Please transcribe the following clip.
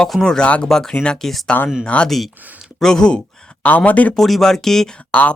কখনো রাগ বা ঘৃণাকে স্থান না দিই। প্রভু, আমাদের পরিবারকে।